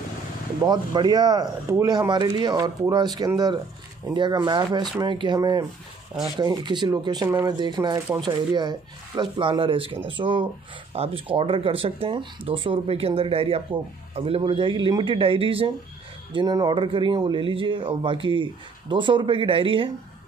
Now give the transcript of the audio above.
बहुत बढ़िया टूल है हमारे लिए। और पूरा इसके अंदर इंडिया का मैप है इसमें कि हमें कहीं किसी लोकेशन में हमें देखना है कौन सा एरिया है, प्लस प्लानर है इसके अंदर। सो आप इसको ऑर्डर कर सकते हैं। 200 रुपये के अंदर डायरी आपको अवेलेबल हो जाएगी। लिमिटेड डायरीज़ हैं, जिन्होंने ऑर्डर करी हैं वो ले लीजिए। और बाकी 200 रुपये की डायरी है।